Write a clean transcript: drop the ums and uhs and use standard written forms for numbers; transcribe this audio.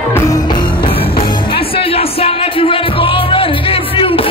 I said y'all sound like you ready to go already. If you